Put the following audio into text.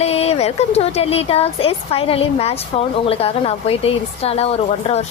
Welcome to Telly Talks. Yes, finally match found. உங்களுக்காக நான் போயிட்டு இன்ஸ்டால ஒரு 1.5 வருஷம்.